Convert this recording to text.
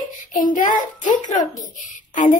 Into a thick roti and the